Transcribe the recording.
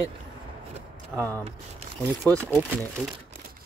When you first open it, oops,